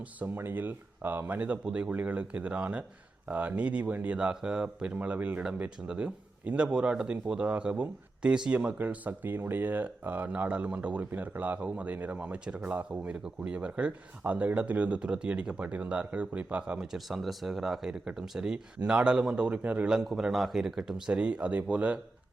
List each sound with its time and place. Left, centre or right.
0.0 s speech: right